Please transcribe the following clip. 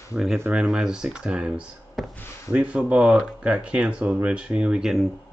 We're going to hit the randomizer 6 times. Elite Football got canceled, Rich. You're going to be getting